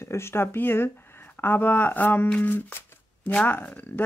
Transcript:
stabil, aber ja, da